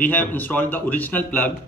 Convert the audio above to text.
We have installed the original plug.